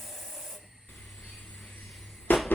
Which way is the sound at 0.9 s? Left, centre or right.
Left.